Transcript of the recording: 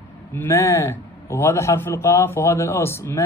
ما، وهذا حرف القاف وهذا الأص. ما.